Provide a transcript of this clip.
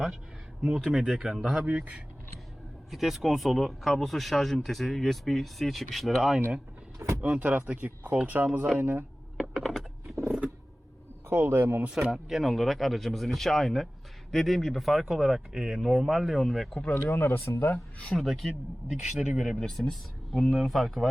Var. Multimedya ekranı daha büyük. Vites konsolu, kablosuz şarj ünitesi, USB-C çıkışları aynı. Ön taraftaki kolçağımız aynı. Kol dayamamız falan genel olarak aracımızın içi aynı. Dediğim gibi fark olarak normal Leon ve Cupra Leon arasında şuradaki dikişleri görebilirsiniz. Bunların farkı var.